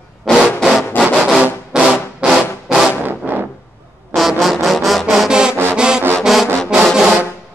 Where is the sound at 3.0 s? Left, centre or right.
Right.